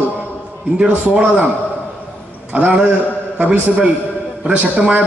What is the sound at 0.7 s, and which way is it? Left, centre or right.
Speech, centre.